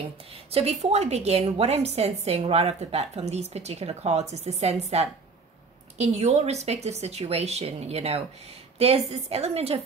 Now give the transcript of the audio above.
So before I begin, what I'm sensing right off the bat from these particular cards is the sense that in your respective situation, you know, there's this element of